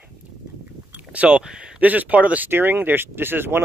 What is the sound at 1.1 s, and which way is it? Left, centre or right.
Speech, centre.